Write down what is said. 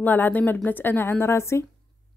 والله العظيم البنات أنا عن راسي.